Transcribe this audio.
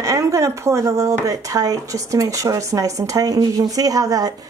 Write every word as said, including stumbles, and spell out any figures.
I'm gonna pull it a little bit tight just to make sure it's nice and tight, and you can see how that